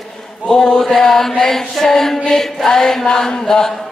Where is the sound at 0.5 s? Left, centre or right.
Centre.